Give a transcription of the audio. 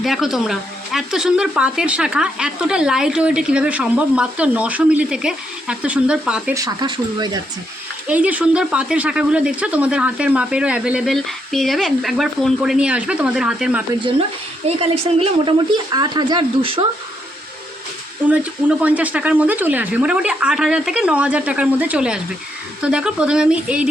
দেখো তোমরা, এত সুন্দর পাতের শাখা এতটা লাইট ওয়েটে কীভাবে সম্ভব? মাত্র 900 মিলি থেকে এত সুন্দর পাতের শাখা শুরু হয়ে যাচ্ছে। এই যে সুন্দর পাতের শাখাগুলো দেখছো, তোমাদের হাতের মাপেরও অ্যাভেলেবেল পেয়ে যাবে। একবার ফোন করে নিয়ে আসবে তোমাদের হাতের মাপের জন্য। এই কালেকশানগুলো মোটামুটি 8249 টাকার মধ্যে চলে আসবে, মোটামুটি 8000 থেকে 9000 টাকার মধ্যে চলে আসবে। তো দেখো, প্রথমে আমি এই